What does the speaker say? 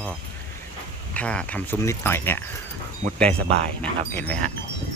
ถ้าทำซุ้มนิดหน่อยเนี่ย มุดได้สบายนะครับ เห็นไหมฮะ